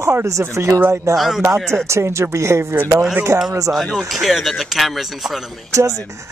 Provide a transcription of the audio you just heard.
Hard is it for you right now not to change your behavior, knowing the camera's on you? I don't care that the camera's in front of me. Jesse.